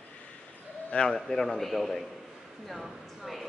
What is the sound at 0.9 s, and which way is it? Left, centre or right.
A man's voice, centre.